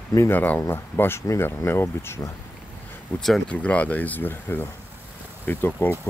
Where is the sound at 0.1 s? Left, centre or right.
Left.